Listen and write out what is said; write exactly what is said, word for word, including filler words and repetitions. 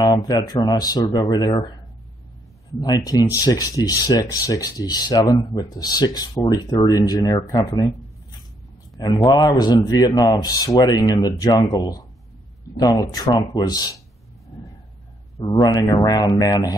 Veteran. I served over there in nineteen sixty-six sixty-seven with the six forty-third Engineer Company. And while I was in Vietnam sweating in the jungle, Donald Trump was running around Manhattan.